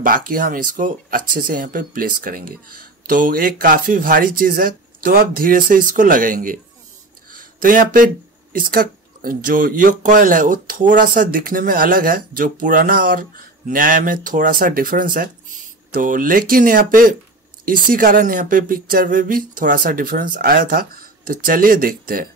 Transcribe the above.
बाकी हम इसको अच्छे से यहाँ पे प्लेस करेंगे। तो ये काफी भारी चीज है, तो आप धीरे से इसको लगाएंगे। तो यहाँ पे इसका जो योक कॉइल है वो थोड़ा सा दिखने में अलग है, जो पुराना और नया में थोड़ा सा डिफरेंस है। तो लेकिन यहाँ पे इसी कारण यहाँ पे पिक्चर में भी थोड़ा सा डिफरेंस आया था। तो चलिए देखते हैं।